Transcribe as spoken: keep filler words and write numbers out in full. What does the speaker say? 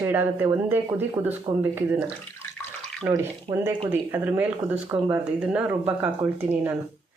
ಆಗುತ್ತೆ. ಒಂದೇ ಕುದಿ ಕುದಿಸ್ಕೊಬೇಕು ಇದನ್ನು. ನೋಡಿ, ಒಂದೇ ಕುದಿ, ಅದ್ರ ಮೇಲೆ ಕುದಿಸ್ಕೊಬಾರ್ದು. ಇದನ್ನು ರುಬ್ಬಕ್ಕೆ ಹಾಕ್ಕೊಳ್ತೀನಿ ನಾನು.